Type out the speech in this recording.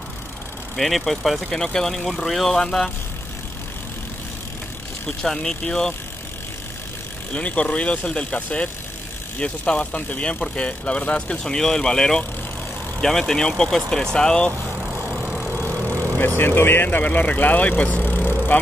Bien, y pues parece que no quedó ningún ruido, banda. Se escucha nítido. El único ruido es el del cassette. Y eso está bastante bien porque la verdad es que el sonido del valero ya me tenía un poco estresado. Me siento bien de haberlo arreglado y pues vamos.